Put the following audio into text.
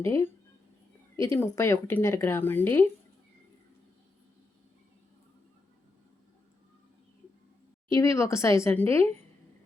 ఇది 31.5 గ్రామ్ అండి. ఇవి ఒక సైజ్ అండి.